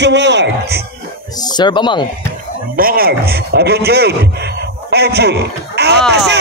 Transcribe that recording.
To Marks. Serve Amang. Marks. Again Jade. Archie. Out.